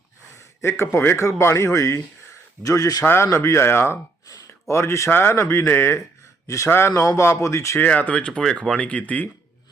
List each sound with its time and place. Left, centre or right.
0.6 s a man's voice: left
3.0 s a man's voice: left
7.8 s speech: centre